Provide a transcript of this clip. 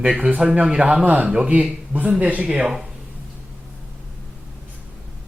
근데 그 설명이라 하면 여기 무슨 that이게요?